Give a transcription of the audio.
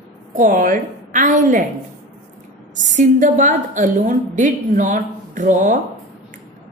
Called island. Sindbad alone did not draw.